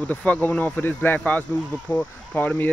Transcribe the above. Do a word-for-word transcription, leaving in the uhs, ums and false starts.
What the fuck going on for this Black Files News Report? Part of me.